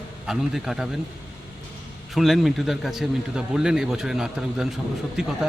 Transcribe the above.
আনন্দে কাটাবেন। শুনলেন মিন্টুদার কাছে, মিন্টুদা বললেন এবছরের নাকতলা উদয়ন সংঘ সত্যি কথা।